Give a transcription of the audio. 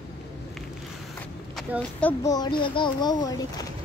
दोस्तों बोर्ड लगा हुआ, वो देखिए।